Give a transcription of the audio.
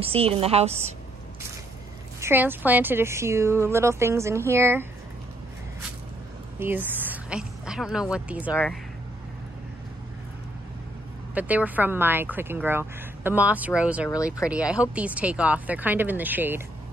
Seed in the house. Transplanted a few little things in here. These, I don't know what these are, but they were from my Click and Grow. The moss rose are really pretty. I hope these take off. They're kind of in the shade.